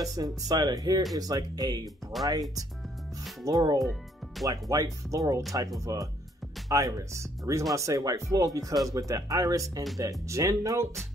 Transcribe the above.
Inside of here is like a bright floral, like white floral type of a iris. The reason why I say white floral is because with that iris and that gin note,